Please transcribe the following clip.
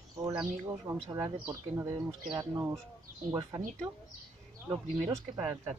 Hola amigos, vamos a hablar de por qué no debemos quedarnos un huerfanito. Lo primero es que para el